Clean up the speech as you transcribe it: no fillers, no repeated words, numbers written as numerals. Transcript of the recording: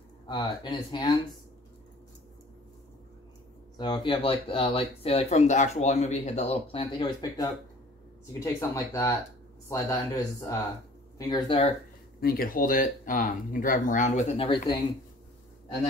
In his hands. So if you have like say like from the actual WALL-E movie, he had that little plant that he always picked up. So you could take something like that, slide that into his fingers there, and then you could hold it. You can drive him around with it and everything. And then